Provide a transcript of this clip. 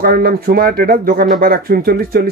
দোকানের নাম সুমা ট্রেডার্স, দোকান নাম্বার 139 40।